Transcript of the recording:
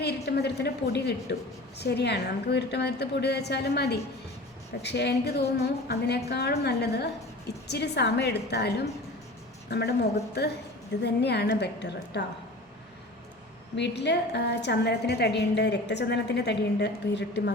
ഇരട്ടിമധുരത്തിന്റെ പൊടി കിട്ടും, ശരിയാണ്, നമുക്ക് ഇരട്ടിമധുരത്തെ പൊടി വെച്ചാലും മതി. പക്ഷേ എനിക്ക് തോന്നുന്നു അതിനേക്കാളും നല്ലത് ഇച്ചിരി സമയം എടുത്താലും നമ്മുടെ മുഖത്ത് ഇത് തന്നെയാണ് ബെറ്റർ കേട്ടോ. വീട്ടിൽ ചന്ദനത്തിന്റെ തടിയുണ്ട്, രക്തചന്ദനത്തിന്റെ തടിയുണ്ട്, ഇരട്ടി.